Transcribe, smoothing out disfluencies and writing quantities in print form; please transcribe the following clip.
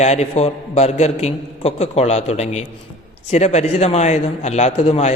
Carrefour, Burger King, Coca Cola തുടങ്ങി ചിരപരിചിതമായതും അല്ലാത്തതുമായ.